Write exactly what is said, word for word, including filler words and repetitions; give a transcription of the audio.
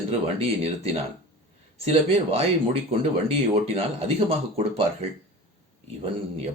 சென்று வண்டியை நிறுத்தினான். சில பேர் வாயை மூடிக்கொண்டு வண்டியை ஓட்டினால் அதிகமாக கொடுப்பார்கள். இவன்.